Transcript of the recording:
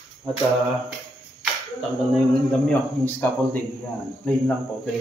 At tanggal na yung indamyo, yung scaffolding. Yan, plain lang po, plain.